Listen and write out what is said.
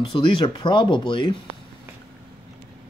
So these are probably